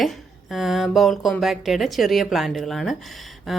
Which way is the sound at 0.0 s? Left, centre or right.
Centre.